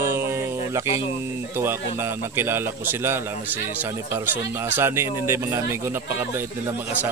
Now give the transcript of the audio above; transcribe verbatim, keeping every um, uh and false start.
Laking tuwa ko na nakilala ko sila, lalo na si Sunny Parson. Uh, Sunny and Inday, mga amigo, napakabait nila mag-asawa.